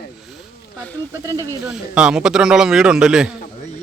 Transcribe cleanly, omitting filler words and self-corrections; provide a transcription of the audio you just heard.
10-32 വീടുണ്ട്. ആ, 32ഓളം വീടുണ്ട് അല്ലേ?